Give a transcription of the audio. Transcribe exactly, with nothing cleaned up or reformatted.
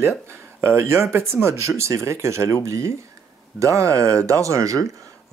Euh, il y a un petit mode jeu, c'est vrai que j'allais oublier. Dans, euh, dans un jeu,